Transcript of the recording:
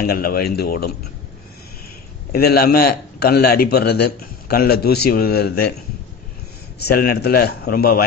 நேரங்களில் வழிந்து ஓடும். இது இல்லாமல் கண்ணில் அடிபடுறது, கண்ணில் தூசி விழுகிறது, சில நேரத்தில் ரொம்ப.